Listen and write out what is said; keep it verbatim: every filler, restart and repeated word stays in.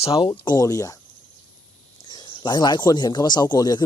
South Korea หลายๆ คนเห็นคำว่า South Korea ขึ้น.